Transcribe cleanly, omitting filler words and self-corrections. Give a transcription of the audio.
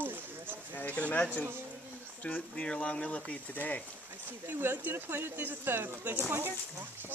Yeah, you can imagine 2-meter long millipede today. You will. Do you want to point at these with the laser pointer?